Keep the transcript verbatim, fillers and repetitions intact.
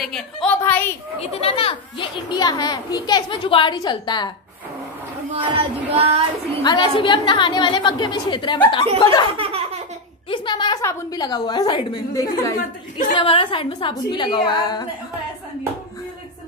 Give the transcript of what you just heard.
ओ भाई इतना ना, ये इंडिया है, ठीक है, इसमें जुगाड़ ही चलता है। हमारा जुगाड़। और वैसे भी हम नहाने वाले मग्घे में क्षेत्र है, बताओ। इसमें हमारा साबुन भी लगा हुआ है साइड में, देखिए इसमें हमारा साइड में साबुन भी लगा हुआ है। ऐसा नहीं।